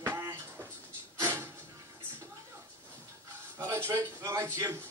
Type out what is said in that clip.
Yeah. All right, Twig. All right, Jim.